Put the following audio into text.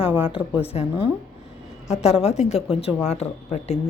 ఆ వాటర్ పోసాను. ఆ తర్వాత ఇంకా కొంచెం వాటర్ పట్టింది.